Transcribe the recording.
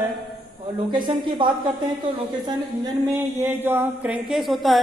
और लोकेशन की बात करते हैं तो लोकेशन इंजन में ये जो क्रैंककेस होता है।